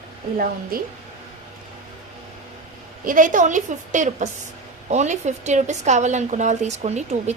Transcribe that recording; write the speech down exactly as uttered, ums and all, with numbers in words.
ఇలా ఉంది. ఇదైతే only fifty rupees, only fifty rupees. కావాలనుకున్న వాళ్ళు తీసుకోండి. Two.